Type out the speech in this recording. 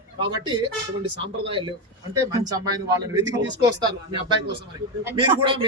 కాబట్టి అటువంటి సాంప్రదాయాలు లేవు. అంటే మంచి అమ్మాయిని వాళ్ళని వెతికి తీసుకొస్తారు మీ అబ్బాయి కోసం అని. మీరు కూడా.